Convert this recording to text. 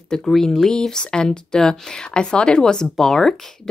The green leaves and I thought it was bark.